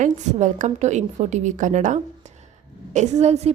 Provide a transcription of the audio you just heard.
Friends, welcome to Info TV Kannada. SSLC.